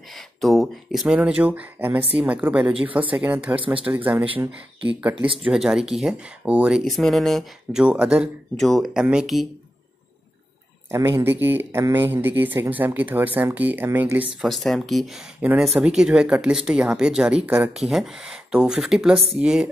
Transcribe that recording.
तो इसमें इन्होंने जो MSc microbiology first, second and third semester examination की कट लिस्ट जो है जारी की है। और इसमें इन्होंने जो अदर जो एमए की, एमए हिंदी की, एमए हिंदी की सेकंड सेम की, थर्ड सेम की, MA English first same की, इन्होंने सभी की जो है कट लिस्ट यहाँ पे जारी कर रखी है। तो 50 प्लस ये।